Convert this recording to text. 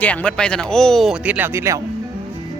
จ้งเบิดไปซั่นน่ะ โอ้ ติดแล้ว ติดแล้ว